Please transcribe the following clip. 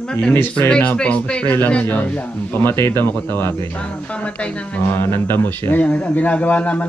Ini-spray na, spray lang yun. Pamatay damo ko tawagin niya. Pamatay ng Nandamo siya. Ngayon, ang ginagawa naman.